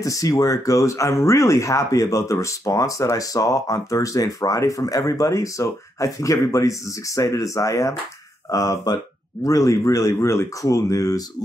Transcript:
To see where it goes. I'm really happy about the response that I saw on Thursday and Friday from everybody. So I think everybody's as excited as I am. But really, really, really cool news.